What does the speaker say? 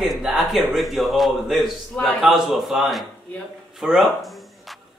I can read your whole lips. The cows were flying. Yep. For real?